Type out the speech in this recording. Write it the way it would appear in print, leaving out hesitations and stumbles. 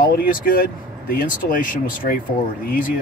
Quality is good. The installation was straightforward. The easy.